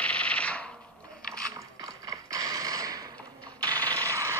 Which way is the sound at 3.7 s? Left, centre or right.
Left.